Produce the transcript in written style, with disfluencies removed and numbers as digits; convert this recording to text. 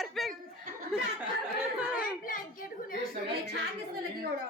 Perfect. Blanket छान दिसतं की एवढं.